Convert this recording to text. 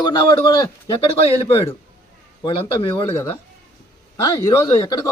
ఉన్నవాడు కూడా ఎక్కడికో వెళ్ళిపోయాడు. వాళ్ళంతా మీ వాళ్ళు కదా. ఈరోజు ఎక్కడికో.